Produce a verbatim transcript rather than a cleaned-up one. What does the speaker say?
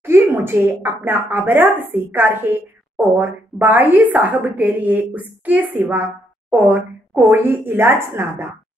कि मुझे अपना अपराध स्वीकार है और भाई साहब के लिए उसके सिवा और कोई इलाज ना था।